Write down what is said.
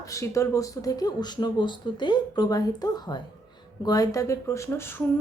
শীতল বস্তু থেকে উষ্ণ বস্তুতে প্রবাহিত হয়। গয়ের দাগের প্রশ্ন, শূন্য।